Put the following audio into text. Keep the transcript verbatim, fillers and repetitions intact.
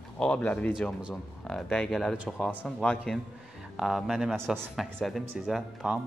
Ola bilər videomuzun dəqiqələri çoxalsın, lakin mənim əsas məqsədim sizə tam.